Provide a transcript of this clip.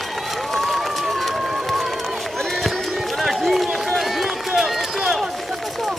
Allez, voilà, joue encore, joue encore, encore.